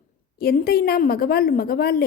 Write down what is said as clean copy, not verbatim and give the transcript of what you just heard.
ఎంతైనా మగవాళ్ళు మగవాళ్లే.